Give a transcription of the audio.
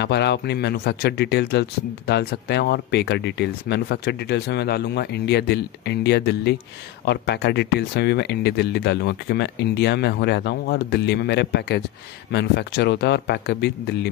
यहाँ पर आप अपनी मैन्युफैक्चर डिटेल्स डाल सकते हैं और Packer details. Manufacture details में मैं डालूंगा इंडिया दिल्ली, और पैकर डिटेल्स में भी मैं इंडिया दिल्ली डालूंगा क्योंकि मैं इंडिया में हूँ रहता हूँ और दिल्ली में मेरे पैकेज मैन्युफैक्चर होता है और पैकर भी दिल्ली।